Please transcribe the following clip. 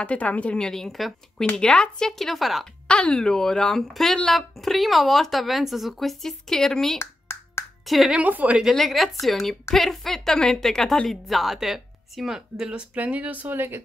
Tramite il mio link. Quindi grazie a chi lo farà. Allora, per la prima volta penso su questi schermi tireremo fuori delle creazioni perfettamente catalizzate. Sì, ma dello splendido sole che